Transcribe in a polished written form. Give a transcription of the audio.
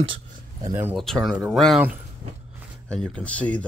And then we'll turn it around and you can see the